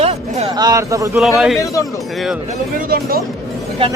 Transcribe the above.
আর তারপর দুলাভাই। মেরুদণ্ড, এটা হলো মেরুদণ্ড। এখানে।